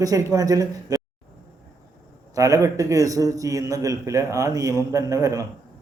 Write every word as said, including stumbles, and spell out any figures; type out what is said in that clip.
ശരിക്കും പറഞ്ഞാൽ തലവെട്ട് കേസ് ചെയ്യുന്ന ഗൾഫിലെ ആ നിയമം തന്നെ വരണം.